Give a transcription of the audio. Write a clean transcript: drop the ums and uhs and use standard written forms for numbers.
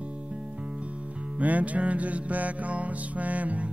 Man turns his back on his family.